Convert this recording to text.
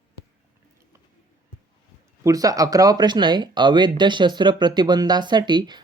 पुढचा 11वा प्रश्न आहे, अवैध शस्त्र प्रतिबंधासाठी.